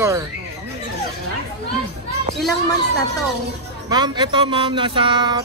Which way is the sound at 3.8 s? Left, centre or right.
Centre.